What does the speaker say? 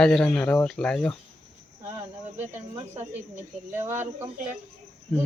બાજરાના રોટલા જો. હા, અને હવે બે ત્રણ મરસા શીખ નાખી એટલે વારું કમ્પ્લીટ.